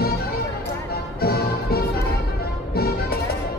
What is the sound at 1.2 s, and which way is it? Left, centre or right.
Music, left.